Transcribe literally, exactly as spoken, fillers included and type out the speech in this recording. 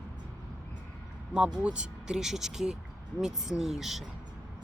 Мабуть, трішечки міцніше.